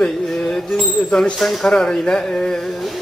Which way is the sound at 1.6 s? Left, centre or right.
Centre.